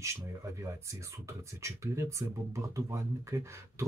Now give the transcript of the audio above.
Авіації Су-34, це бомбардувальники.